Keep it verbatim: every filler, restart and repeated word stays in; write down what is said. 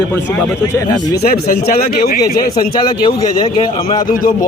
પણ શું બાબતો છે એના નિવેદન. સાહેબ, સંચાલક એવું કહે છે સંચાલક એવું કહે છે કે અમે આ તો.